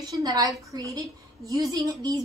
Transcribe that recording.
That I've created using these.